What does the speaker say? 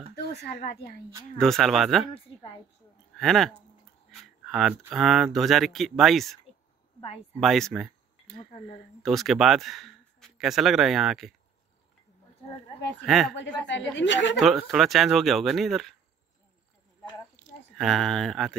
2 साल बाद यहाँ आई है। 2 साल बाद ना, है ना? हाँ हाँ, 2021 22 में। तो उसके बाद कैसा लग रहा है यहाँ आके? हैं? थोड़ा चेंज हो गया होगा नहीं इधर? हाँ, आते।